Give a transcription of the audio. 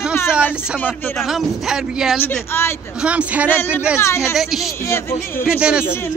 Hamısı ali savadlıdır, hamısı tərbiyəlidir. Hamısı hərə bir vəzifədə işləyir. Bir dənə.